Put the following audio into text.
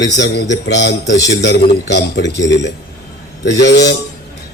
परिसरामध्ये प्रांत तहसीलदार म्हणून काम पण केलेलं आहे. त्याच्यामुळं.